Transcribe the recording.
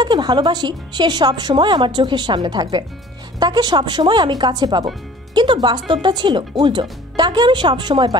তাকে ভালোবাসি সে সব সময় আমার চোখের সামনে থাকবে, তাকে সব সময় আমি কাছে পাবো। কিন্তু বাস্তবটা ছিল উল্টো, তাকে আমি সব সময়।